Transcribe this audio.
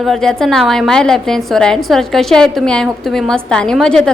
ज्याचं नाव आहे माय lifeline Swara and Swaraj. कसे आहे तुम्ही? I hope तुम्ही मस्त आणि मजेत.